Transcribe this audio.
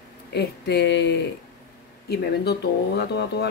Y me vendo toda, toda, toda.